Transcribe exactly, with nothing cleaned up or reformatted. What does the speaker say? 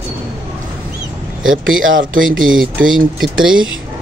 F P R twenty twenty-three.